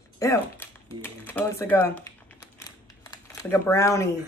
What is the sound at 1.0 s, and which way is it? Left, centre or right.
Typing, centre.